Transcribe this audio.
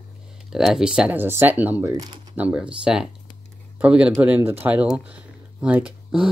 That every set has a set number of the set. Probably gonna put it in the title, like,